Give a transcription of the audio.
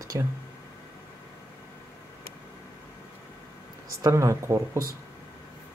Стальной корпус.